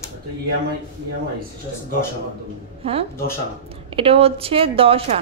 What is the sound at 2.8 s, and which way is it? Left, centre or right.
A woman's voice, centre.